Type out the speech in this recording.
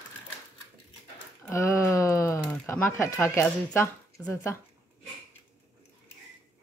Kha ma kha tha ke azu cha, azu cha.